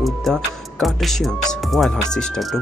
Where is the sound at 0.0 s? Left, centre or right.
Centre.